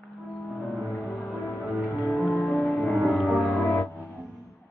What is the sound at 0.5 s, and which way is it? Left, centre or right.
Music, centre.